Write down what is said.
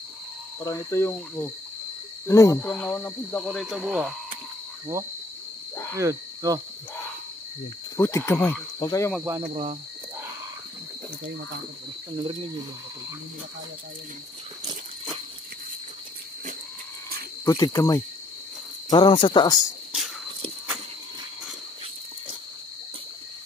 Parang ito yung, oh. Ano yun? Aswang na napunta ko rito, buwa. Oh. Ayun. Oh. Putik kamay. Huwag kayo magpaano bro ha. Huwag kayo matakot bro. Ano narinig niyo ba? Hindi nila kaya tayo. No? Putik kamay. Parang sa taas.